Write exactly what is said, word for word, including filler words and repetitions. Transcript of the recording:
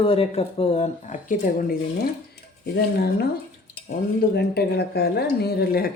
ಒಂದೂವರೆ ಕಪ್ ಅಕ್ಕಿ ತಗೊಂಡಿದ್ದೀನಿ. ಇದನ್ನು ನಾನು ಒಂದು ಗಂಟೆಗಳ ಕಾಲ ನೀರಲ್ಲಿ ಹಾಕಿ.